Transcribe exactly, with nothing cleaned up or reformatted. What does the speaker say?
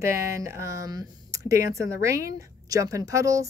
Then um, Dance in the Rain, Jump in Puddles.